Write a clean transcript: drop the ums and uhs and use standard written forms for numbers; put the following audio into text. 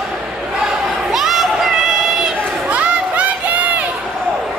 Go, Green! On Bundy!